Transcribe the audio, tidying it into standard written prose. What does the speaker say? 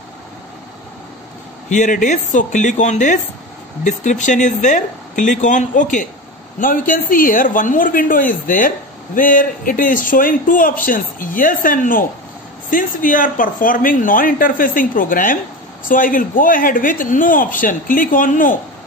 Here it is. So click on this. Description is there. Click on OK. Now you can see here one more window is there where it is showing two options, yes and no. Since we are performing non-interfacing program, so I will go ahead with no option. Click on no.